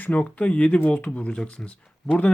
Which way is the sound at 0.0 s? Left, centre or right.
Left.